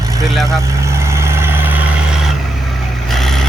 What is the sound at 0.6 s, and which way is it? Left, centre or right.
Vehicle, centre.